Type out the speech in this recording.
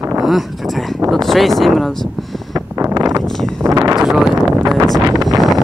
А, какая. Тут 6-7 градусов. Такие тяжелые.